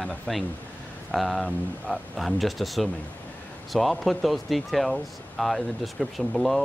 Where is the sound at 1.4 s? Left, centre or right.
Left.